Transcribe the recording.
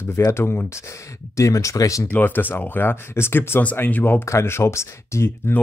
Bewertungen und dementsprechend läuft das auch, ja. Es gibt sonst eigentlich überhaupt keine Shops, die